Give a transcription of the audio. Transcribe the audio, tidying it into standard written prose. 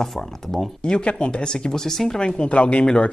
Forma, tá bom? E o que acontece é que você sempre vai encontrar alguém melhor.